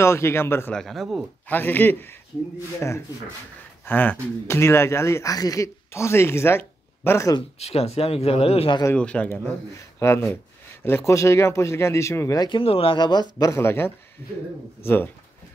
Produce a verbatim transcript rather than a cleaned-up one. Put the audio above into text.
Kelgan bir xil ekan bu. Haqiqiy. Ha, kindiklarga haligi haqiqiy toza egizak bir xil tushgan. Siam egizaklarga o'shanaqaga o'xshagan. Родной. Haligi qo'shilgan, qo'shilgan deyishi mumkin. Kimdir unaqa emas, bir xil ekan. Zo'r.